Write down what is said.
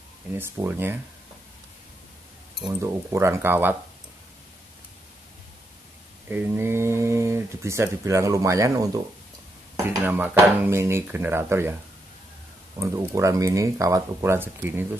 Ini spoolnya untuk ukuran kawat ini bisa dibilang lumayan untuk dinamakan mini generator ya. Untuk ukuran mini, kawat ukuran segini itu